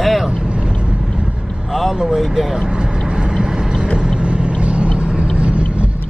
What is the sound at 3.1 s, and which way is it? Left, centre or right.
Vehicle, right.